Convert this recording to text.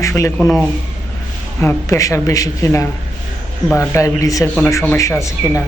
আসলে কোনো প্রেশার বেশি কিনা বা ডায়াবেটিসের কোনো সমস্যা আছে কিনা।